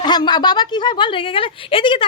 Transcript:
হ্যাঁ, বাবা কি হয় বল রেগে গেলে? এদিকে।